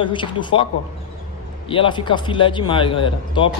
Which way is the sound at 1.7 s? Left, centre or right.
Centre.